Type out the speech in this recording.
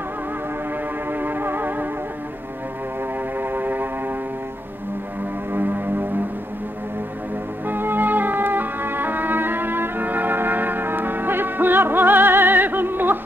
C'est un rêve, mon.